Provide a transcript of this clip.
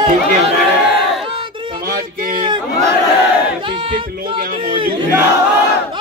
क्योंकि हमारे समाज के प्रतिष्ठित लोग यहाँ मौजूद हैं।